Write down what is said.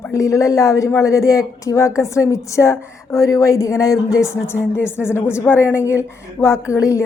പള്ളിയിലുള്ള എല്ലാവരും വളരെയധികം ആക്റ്റീവാക്കാൻ ശ്രമിച്ച ഒരു വൈദികനായിരുന്നു ജേസനച്ഛൻ. ജേസനച്ഛനെ കുറിച്ച് പറയുകയാണെങ്കിൽ വാക്കുകളില്ല.